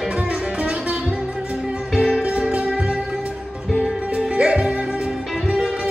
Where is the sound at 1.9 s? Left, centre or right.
Centre.